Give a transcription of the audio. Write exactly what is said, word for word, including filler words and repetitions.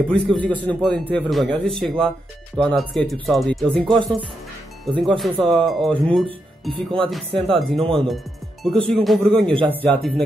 É por isso que eu vos digo, vocês não podem ter vergonha. Às vezes chego lá, estou a andar de skate e o pessoal diz, eles encostam-se, eles encostam-se aos muros e ficam lá tipo sentados e não andam. Porque eles ficam com vergonha. Eu já, já estive na